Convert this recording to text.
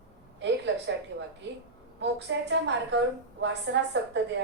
एक लक्षात ठेवा की मोक्षाच्या मार्गावर वासनासक्त देह.